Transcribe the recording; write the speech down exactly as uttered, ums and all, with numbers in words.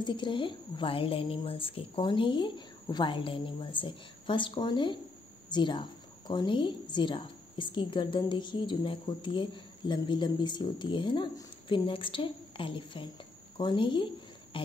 दिख रहे हैं वाइल्ड एनिमल्स के। कौन है ये? वाइल्ड एनिमल्स है। फर्स्ट कौन है? जिराफ। कौन है ये? जिराफ। इसकी गर्दन देखिए, जो नेक होती है लंबी लंबी सी होती है, है ना। फिर नेक्स्ट है एलिफेंट। कौन है ये?